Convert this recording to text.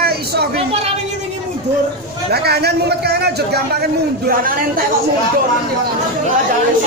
Iso ki. Ora wingi-wingi mundur. Lah kanan mumet kanan aja gampangan mundur. Entek kok mundur.